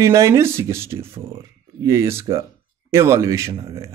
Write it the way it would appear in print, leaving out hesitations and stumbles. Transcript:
9 is 64। ये इसका evaluation आ गया।